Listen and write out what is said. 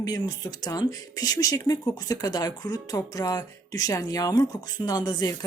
Bir musluktan, pişmiş ekmek kokusu kadar kuru toprağa düşen yağmur kokusundan da zevk.